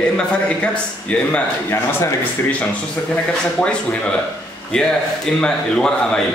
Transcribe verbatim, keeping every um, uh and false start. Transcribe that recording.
يا اما فرق كبس، يا اما يعني مثلا registration سوستك هنا كبسة كويس وهنا لا، يا اما الورقة مايلة.